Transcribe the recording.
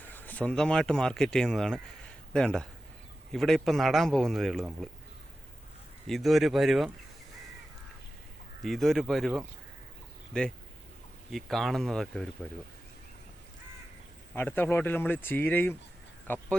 സ്വന്തമായിട്ട് മാർക്കറ്റ് ചെയ്യുന്നതാണ്. ഇത് കണ്ട, ഇവിടെ ഇപ്പം നടാൻ പോകുന്നതേ ഉള്ളൂ നമ്മൾ. ഇതൊരു പരുവം, ഇതൊരു പരുവം, ദേ ഈ കാണുന്നതൊക്കെ ഒരു പരുവം. അടുത്ത പ്ലോട്ടിൽ നമ്മൾ ചീരയും കപ്പ.